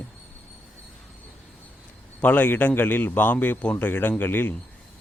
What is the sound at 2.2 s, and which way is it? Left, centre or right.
A man's voice, left.